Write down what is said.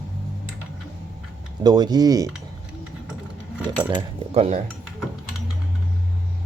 โดยที่ เดี๋ยวก่อนนะ เดี๋ยวก่อนนะ